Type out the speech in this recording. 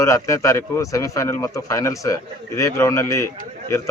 10ನೇ ತಾರೀಕು ಸೆಮಿಫೈನಲ್ ಮತ್ತು ಫೈನಲ್ಸ್ ಇದೇ ಗ್ರೌಂಡ್ನಲ್ಲಿ ಇರ್ತಾವೆ.